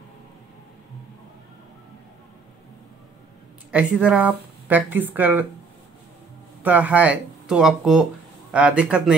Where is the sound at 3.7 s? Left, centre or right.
Centre.